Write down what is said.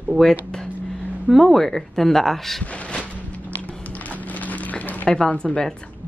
With more than that. I found some bits.